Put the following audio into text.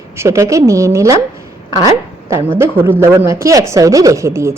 সেটাকে নিয়ে নিলাম আর তার মধ্যে হলুদ লবণ মাখিয়ে এক সাইডে রেখে দিয়েছি।